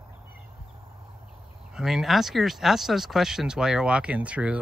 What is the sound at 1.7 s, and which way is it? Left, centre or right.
A man's voice, centre.